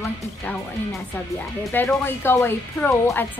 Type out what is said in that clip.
ikaw ay nasa biyahe. Pero kung ikaw ay pro at